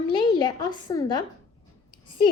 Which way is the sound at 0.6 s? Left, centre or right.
Centre.